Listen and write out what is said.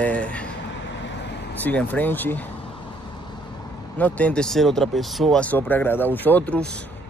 Siga em frente. Não tente ser outra pessoa só para agradar os outros.